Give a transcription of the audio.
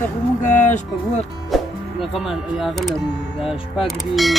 خو موږ شپږ رقمه هغه لرو، دا شپږ دي.